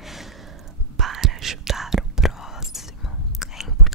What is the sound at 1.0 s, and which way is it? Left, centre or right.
Whispering, right.